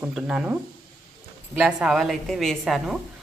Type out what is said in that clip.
కుంటున్నాను. Glass ఆవాలు అయితే వేసాను.